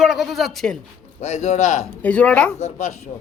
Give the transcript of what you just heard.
জোড়া কত যাচ্ছেন? ভাই জোড়া। এই জোড়াটা? 5500।